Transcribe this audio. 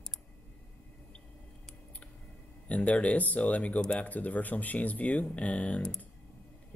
And there it is. So let me go back to the virtual machines view, and